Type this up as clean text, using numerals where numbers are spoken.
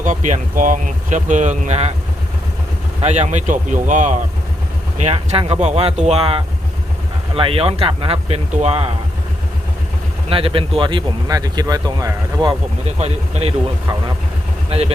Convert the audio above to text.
ก็เปลี่ยนกองเชื้อเพลิงนะฮะ ถ้ายังไม่จบอยู่ก็ เนี่ยช่างเขาบอกว่าตัว ไหลย้อนกลับนะครับ เป็นตัว น่าจะเป็นตัวที่ผมน่าจะคิดไว้ตรงถ้าว่าผมไม่ได้ค่อยไม่ได้ดูเขานะครับ น่าจะเป็น